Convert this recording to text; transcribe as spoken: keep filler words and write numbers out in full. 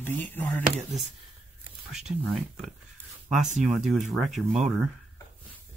Be in order to get this pushed in right, but last thing you want to do is wreck your motor.